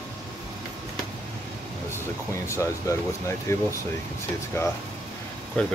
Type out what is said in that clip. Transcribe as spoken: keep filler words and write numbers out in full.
This is a queen size bed with night table, so you can see it's got quite a bit.